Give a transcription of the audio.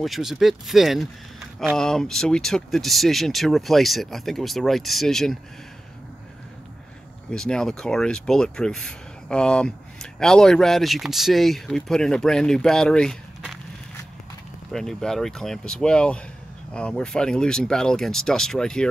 Which was a bit thin, so we took the decision to replace it. I think it was the right decision, because now the car is bulletproof. AlloyRad, as you can see, we put in a brand new battery clamp as well. We're fighting a losing battle against dust right here.